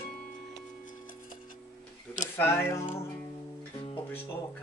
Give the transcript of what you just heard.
Doe't de fijân op ús ôfkaam.